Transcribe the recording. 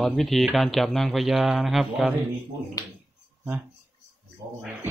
อนวิธีการจับนางพญานะครับการ นะ